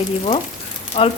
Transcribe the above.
দিব। অল্প।